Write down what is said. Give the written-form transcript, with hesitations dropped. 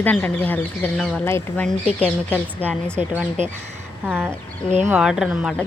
ఇదంటండి ఇది హెల్త్ తినడం వల్ల ఎటువంటి కెమికల్స్ కానీ, సో ఎటువంటి ఏం వాడరు అనమాట.